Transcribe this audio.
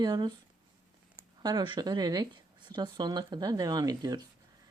Haroşa örerek sıra sonuna kadar devam ediyoruz.